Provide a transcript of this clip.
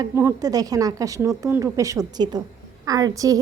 এক মুহূর্তে দেখেন আকাশ নতুন রূপে সজ্জিত। আর।